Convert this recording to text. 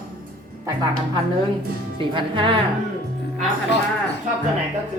แตกต่างกัน1,000 4,500 5,500 ชอบตัวไหนก็คือ